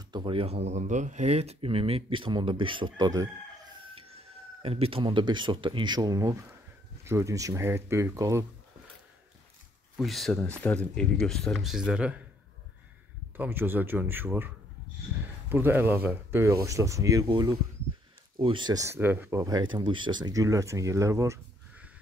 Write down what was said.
Da var yaxınlığında. Həyət ümumi 1,5 sotdadır. Yəni 1,5 sotda inşa olunub. Gördüyünüz kimi həyət böyük qalıb. Bu hissədən istərdim evi göstərim sizlərə. Tam gözəl görünüşü var. Burada əlavə böyük ağaclar üçün yer qoyulub. O hissəsində, həyətin bu hissəsində güllər üçün yerlər var.